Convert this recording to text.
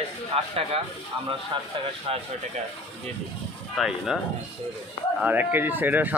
8 টাকা, আমরা 7 টাকা 6.5 টাকা দিয়ে দিই। তাই না? আর 1 কেজি সেটের।